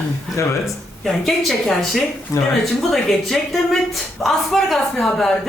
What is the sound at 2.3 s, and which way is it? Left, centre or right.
Speech, left.